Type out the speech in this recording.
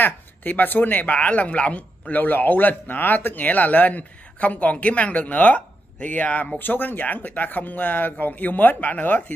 Thì bà Sun này bả lồng lộng lộ lộ lên đó, tức nghĩa là lên không còn kiếm ăn được nữa. Thì một số khán giả người ta không còn yêu mến bà nữa. Thì.